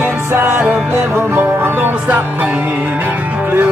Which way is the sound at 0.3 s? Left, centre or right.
Right.